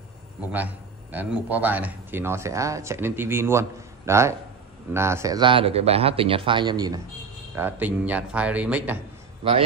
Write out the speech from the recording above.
Mục này, đấy, mục qua bài này thì nó sẽ chạy lên tivi luôn. Đấy, là sẽ ra được cái bài hát Tình Nhạt Phai anh em nhìn này. Đó, Tình Nhạt Phai remix này. Và.